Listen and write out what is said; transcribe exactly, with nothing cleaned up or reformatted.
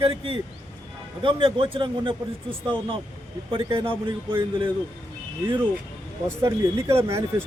అగమ్య గోచరంగా ఉన్న పరిస్థితి చూస్తూ ఉన్నాం. ఇప్పటికైనా మునిగిపోయింది లేదు. మీరు వస్తారు మీ ఎన్నికల మేనిఫెస్టో.